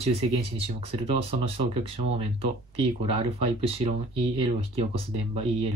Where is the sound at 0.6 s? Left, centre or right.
Centre.